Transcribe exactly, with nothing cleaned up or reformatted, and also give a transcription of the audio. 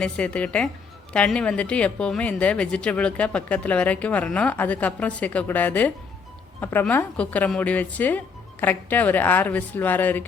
சேர்த்துக்கிட்டேன். தண்ணி வந்துட்டு எப்போவுமே இந்த வெஜிடபிளுக்கு பக்கத்தில் வரைக்கும் வரணும், அதுக்கப்புறம் சேர்க்கக்கூடாது. அப்புறமா குக்கரை மூடி வச்சு கரெக்டாக ஒரு ஆறு விசில் வர வரைக்கும்.